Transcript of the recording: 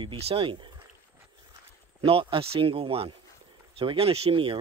Be seen. Not a single one. So we're going to shimmy.